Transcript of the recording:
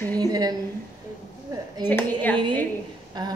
And 80.